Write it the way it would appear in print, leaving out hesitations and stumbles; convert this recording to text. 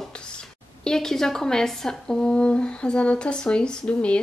E aqui já começa as anotações do mês.